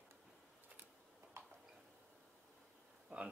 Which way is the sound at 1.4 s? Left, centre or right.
Right.